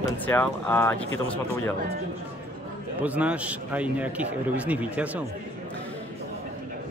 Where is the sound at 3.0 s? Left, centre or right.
Centre.